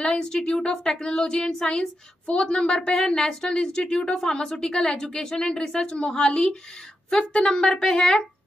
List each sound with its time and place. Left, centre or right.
0.0 s a woman's voice: left